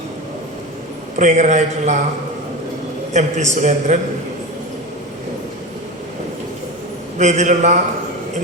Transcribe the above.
പ്രിയങ്കരനായിട്ടുള്ള MP Surendran, വേദിയിലുള്ള